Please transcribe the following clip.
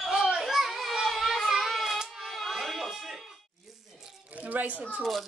I've only got 6. Racing towards.